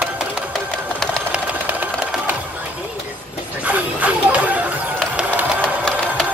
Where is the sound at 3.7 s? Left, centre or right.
Right.